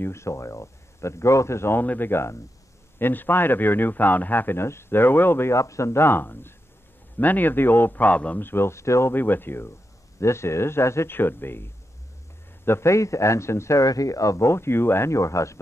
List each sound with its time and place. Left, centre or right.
0.0 s a man's voice: left
5.5 s a man's voice: left; by 8.5 s centre
8.5 s speech: left
9.1 s a man's voice: left